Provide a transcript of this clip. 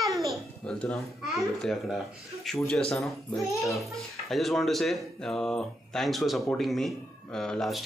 వెళ్తున్నాం, కుదిరితే అక్కడ షూట్ చేస్తాను. But I just want to say thanks for supporting me last.